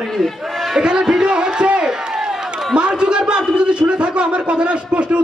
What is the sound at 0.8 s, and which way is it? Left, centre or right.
A man's voice, right.